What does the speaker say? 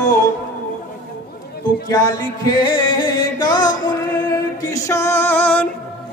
तो क्या लिखेगा उनकी शान।